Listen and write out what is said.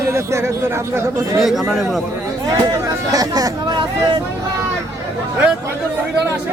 এক একজন আমরা। আমরা নেব না।